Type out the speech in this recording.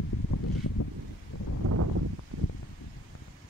(no speech)